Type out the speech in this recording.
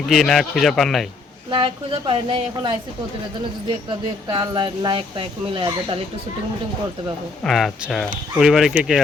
কি নায়ক খুঁজে পান নাই? না, খুঁজে পাই নাই। এখন আইসি প্রতিবেদনে, যদি একটা দুই একটা আল্লাহ না একটা এক মিলাই দেয় তাহলে একটু শুটিং মুটিং করতে পারবো। আচ্ছা, পরিবারে কে কে?